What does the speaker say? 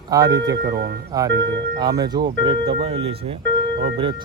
આ રીતે કરવાનું, આ રીતે. આ મેં જુઓ બ્રેક દબાવેલી છે, હવે બ્રેક.